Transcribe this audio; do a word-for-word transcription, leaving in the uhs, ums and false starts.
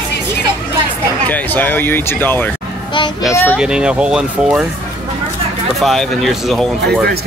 Okay, so I owe you each a dollar. Thank you. That's for getting a hole in four or five, and yours is a hole in four.